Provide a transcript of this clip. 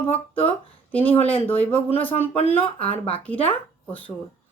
ভক্ত, তিনি হলেন দৈব গুণসম্পন্ন, আর বাকিরা অসুর।